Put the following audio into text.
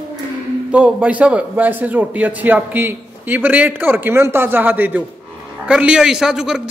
तो भाई साहब वैसे झोटी अच्छी आपकी, इब रेट का और किमें अंदाजा दे दो, कर लियो ईसा जुकर।